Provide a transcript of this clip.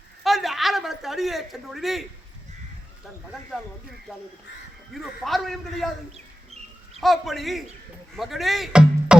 அந்த ஆலமரத்தை அடியே சென்ற உடனே தன் மகன் தான் வந்து விட்டான். இரு பார்வையும் கிடையாது. அப்படி மகனே.